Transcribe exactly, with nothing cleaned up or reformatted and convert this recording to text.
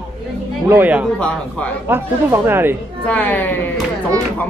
洛阳。嘟嘟房很快。啊，嘟嘟房在哪里？在走路旁。